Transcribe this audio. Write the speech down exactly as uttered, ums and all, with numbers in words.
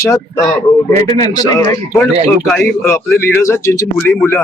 अ, अ, पण अ, काही आपले लीडर्स आहेत ज्यांची मुली मुलं.